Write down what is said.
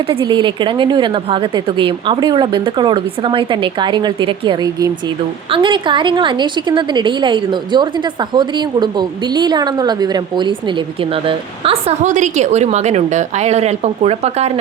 ജില്ലയിലെ കിടങ്ങന്നൂർ എന്ന ഭാഗത്തെത്തുകയും അവിടെയുള്ള ബന്ധുക്കളോട് വിശദമായി തന്നെ കാര്യങ്ങൾ തിരക്കിയറിയുകയും ചെയ്തു. അങ്ങനെ കാര്യങ്ങൾ അന്വേഷിക്കുന്നതിനിടയിലായിരുന്നു ജോർജിന്റെ സഹോദരിയും കുടുംബവും ദില്ലിയിലാണെന്നുള്ള വിവരം പോലീസിന് ലഭിക്കുന്നത്. ആ സഹോദരിക്ക് ഒരു മകനുണ്ട്. അയാൾ ഒരല്പം കുഴപ്പക്കാരനായ.